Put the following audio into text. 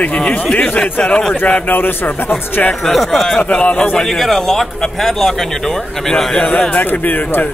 Usually it's that overdraft notice or a bounce check or something along those lines. Or when you get a padlock on your door. I mean, that could be.